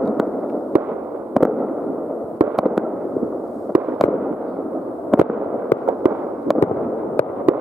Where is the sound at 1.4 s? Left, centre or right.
Centre.